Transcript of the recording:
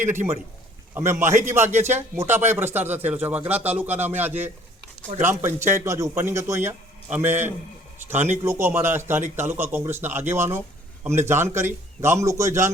નથી મળી. અમે માહિતી માગીએ છીએ. મોટા પાયે ભ્રષ્ટાચાર થયેલો છે. વાગરા તાલુકાના અમે આજે ગ્રામ પંચાયતનું આજે ઓપનિંગ હતું. અહીંયા અમે સ્થાનિક લોકો, અમારા સ્થાનિક તાલુકા કોંગ્રેસના આગેવાનો અમને જાણ કરી, ગામ લોકોએ જાણ.